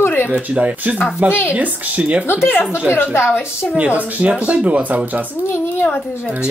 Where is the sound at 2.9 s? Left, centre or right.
Left.